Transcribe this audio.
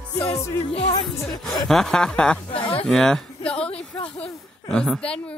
Yes, we won. The only problem was then we